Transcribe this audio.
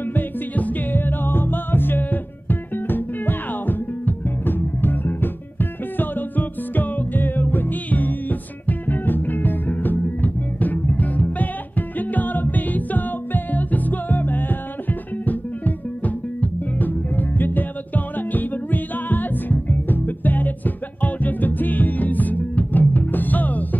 Makes your skin all mushy. Wow. So those hooks go in with ease. Baby, you're gonna be so busy squirming, you're never gonna even realize that it's all just a tease.